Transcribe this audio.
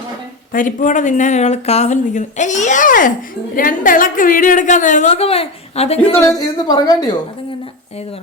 പരിപ്പോടെ തിന്നാൻ ഒരാൾ കാവൽ നിൽക്കുന്നു. അയ്യേ, രണ്ടിളക്ക് വീഡിയോ എടുക്കാൻ നേരം നോക്കമേ. അതെങ്ങനെ? ഇന്ന് പറങ്ങാണ്ടിയോ? അതെങ്ങനെ? ഏത്?